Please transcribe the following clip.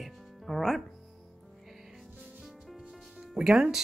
All right. We're going